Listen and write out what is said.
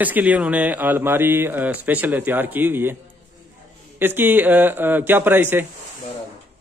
इसके लिए उन्होंने अलमारी स्पेशल तैयार की हुई है। इसकी क्या प्राइस है?